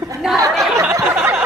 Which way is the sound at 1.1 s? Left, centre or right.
Right.